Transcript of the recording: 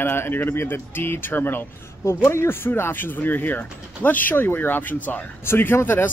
And you're going to be in the D terminal. Well, what are your food options when you're here? Let's show you what your options are. So you come with that.